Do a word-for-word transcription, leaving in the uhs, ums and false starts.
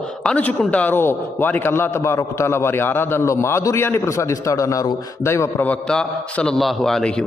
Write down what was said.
అణుచుకుంటారో వారికి అల్లా తబారకుతాలా వారి ఆరాధనలో మాధుర్యాన్ని ప్రసాదిస్తాడు అన్నారు దైవ ప్రవక్త సల్లల్లాహు అలైహి.